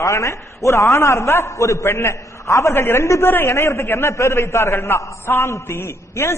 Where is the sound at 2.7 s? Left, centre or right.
Left.